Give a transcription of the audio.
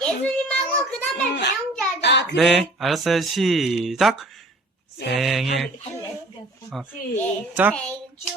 예수님하고 그다음에 배영자죠. 네, 알았어요. 시작. 생일 시작. 생일.